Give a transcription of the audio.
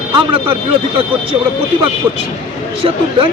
আমরা তার বিরোধিতা করছি, আমরা প্রতিবাদ করছি। সে তো ব্যাংক।